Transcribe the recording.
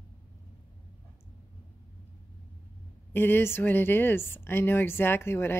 It is what it is. I know exactly what I